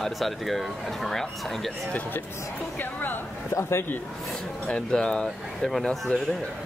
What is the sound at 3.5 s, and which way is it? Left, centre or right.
Speech, left.